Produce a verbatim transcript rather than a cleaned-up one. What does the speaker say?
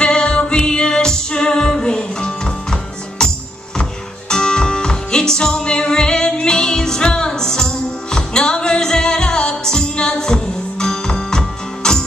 Felt reassuring. He told me red means run, son. Numbers add up to nothing.